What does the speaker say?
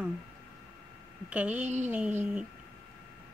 给你。